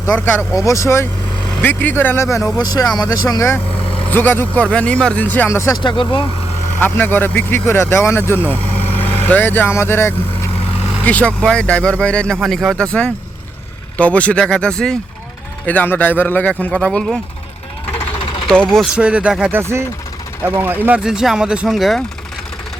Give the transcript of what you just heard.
দরকার অবশ্যই বিক্রি করে নেবেন, অবশ্যই আমাদের সঙ্গে যোগাযোগ করবেন। ইমার্জেন্সি আমরা চেষ্টা করব আপনার ঘরে বিক্রি করে দেওয়ানোর জন্য। তো এই যে আমাদের এক কৃষক ভাই ড্রাইভার বাইরে না পানি খাওয়াইতেছে, তো অবশ্যই দেখাইতেছি। এই যে আমরা ড্রাইভারের লগে এখন কথা বলবো। তো অবশ্যই যে দেখাইতেছি এবং ইমার্জেন্সি আমাদের সঙ্গে।